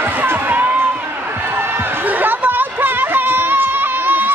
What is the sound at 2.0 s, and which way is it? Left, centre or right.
Music, right.